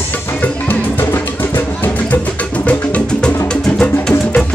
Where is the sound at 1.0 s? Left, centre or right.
Left.